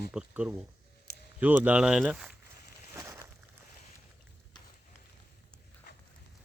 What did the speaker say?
સંપર્ક કરવો. જુઓ દાણા એના.